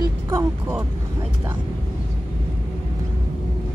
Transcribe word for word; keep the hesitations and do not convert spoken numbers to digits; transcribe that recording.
Concorde, ahí está.